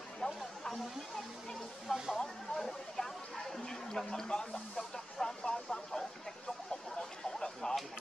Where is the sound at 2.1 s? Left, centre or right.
Centre.